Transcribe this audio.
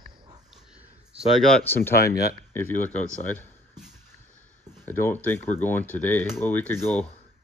So I got some time yet, if you look outside. I don't think we're going today. Well, we could go.